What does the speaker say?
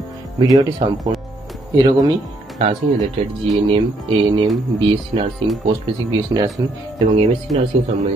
ভিডিওটি সম্পূর্ণ এরকমই nursing related GNM, ANM, BSc nursing, post basic BSc nursing এবং এমএসসি নার্সিং সম্বন্ধিত।